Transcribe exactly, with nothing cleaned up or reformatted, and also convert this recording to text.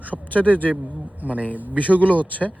সবচাইতে যে মানে বিষয়গুলো হচ্ছে।